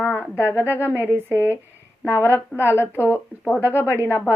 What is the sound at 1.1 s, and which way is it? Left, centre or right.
Speech, right.